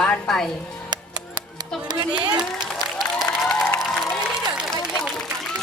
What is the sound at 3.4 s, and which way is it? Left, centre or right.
Music, centre.